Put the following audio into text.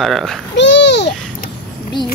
B. B.